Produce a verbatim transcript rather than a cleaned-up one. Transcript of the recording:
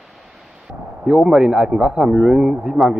Hier oben bei den alten Wassermühlen sieht man,